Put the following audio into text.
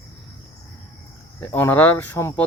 অনারার সম্পদ।